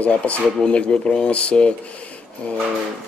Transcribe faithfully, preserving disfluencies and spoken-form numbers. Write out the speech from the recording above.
Zápas ve dvou dnech byl pro nás